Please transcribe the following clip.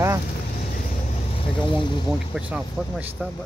Pegar um ângulo bom aqui para tirar uma foto, mas tá.